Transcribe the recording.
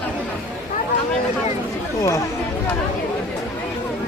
ও।